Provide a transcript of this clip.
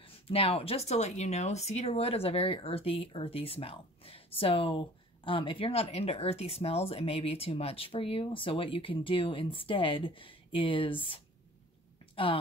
Now, just to let you know, cedarwood is a very earthy, earthy smell. So if you're not into earthy smells, it may be too much for you. So what you can do instead is